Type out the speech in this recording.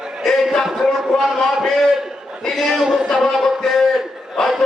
এই তাফসীরুল কোরআন মাহফিল তিনি উপস্থাপনা করতেন। হয়তো।